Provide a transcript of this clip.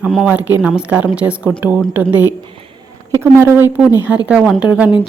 అమ్మవారికి నమస్కారం చేసుకుంటూ ఉంటుంది. ఇక మరోవైపు నిహారిక ఒంటరిగా.